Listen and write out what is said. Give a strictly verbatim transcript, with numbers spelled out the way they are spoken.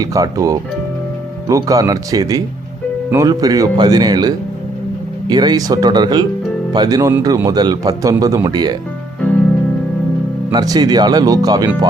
காட்டுவோம். லூக்கா நற்செய்தி நூல் பிரிவு பதினேழு, இறை சொற்றொடர்கள் பதினொன்று முதல் பத்தொன்பது முடிய. நற்செய்தியாளர் லூக்காவின்.